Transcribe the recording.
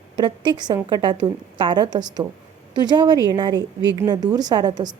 प्रत्येक संकटातून तारत असतो. तुझ्यावर येणारे विघ्न दूर सारत असतो.